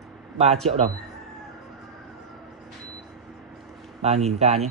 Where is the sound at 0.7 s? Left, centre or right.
Right.